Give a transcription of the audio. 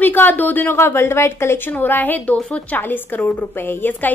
का 2 दिनों का world wide collection हो रहा है 240 करोड़ रुपए। यस।